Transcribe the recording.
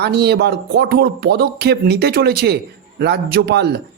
নিয়ে এবার কঠোর পদক্ষেপ নিতে চলেছে রাজ্যপাল।